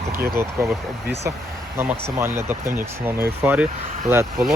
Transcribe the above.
Таких додаткових обвісах на максимальній адаптивній ксеноновій фарі, LED.